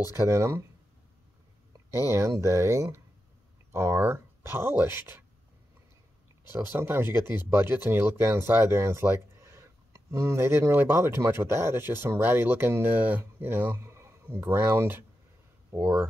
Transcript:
Cut in them, and they are polished. So sometimes you get these budgets and you look down inside there and it's like, they didn't really bother too much with that. It's just some ratty looking, you know, ground or